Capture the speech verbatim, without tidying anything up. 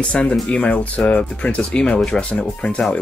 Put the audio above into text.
Send an email to the printer's email address and it will print out.